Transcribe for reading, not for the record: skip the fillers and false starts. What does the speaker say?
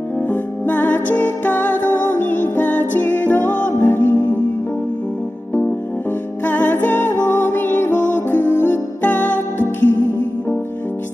街角に立ち止まり、風を見送った時。